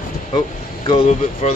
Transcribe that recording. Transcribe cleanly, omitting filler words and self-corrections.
Oh, go a little bit further.